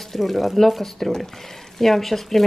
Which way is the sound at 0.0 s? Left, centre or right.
Centre.